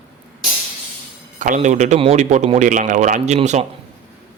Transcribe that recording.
கலந்து விட்டுட்டு மூடி போட்டு மூடிடலாங்க ஒரு 5 நிமிஷம்.